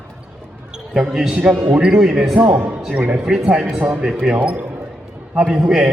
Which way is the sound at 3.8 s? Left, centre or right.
Right.